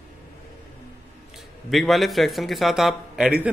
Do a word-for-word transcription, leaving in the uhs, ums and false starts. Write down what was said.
Big वाले fraction के साथ आप एडिशन।